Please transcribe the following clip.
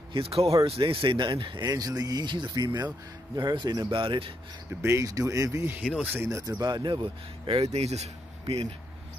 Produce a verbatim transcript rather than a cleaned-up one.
His cohorts, they ain't say nothing. Angela Yee, she's a female. You know her say nothing about it. The Beige do Envy, he don't say nothing about it, never. Everything's just being